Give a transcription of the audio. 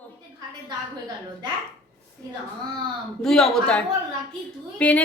ঘাড়ে দাগ হয়ে গেল দেখ। রাম, দুই অবতার। পাগল নাকি তুই? পেনে।